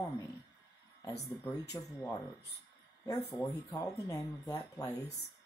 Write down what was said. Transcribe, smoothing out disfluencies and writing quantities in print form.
Me, as the breach of waters. Therefore he called the name of that place